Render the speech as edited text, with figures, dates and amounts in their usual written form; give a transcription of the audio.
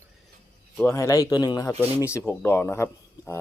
ตัวไฮไลท์อีกตัวหนึ่งนะครับ ตัวนี้มี 16 ดอกนะครับ